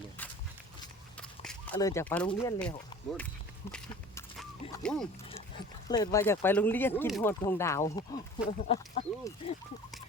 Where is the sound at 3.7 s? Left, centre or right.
Centre.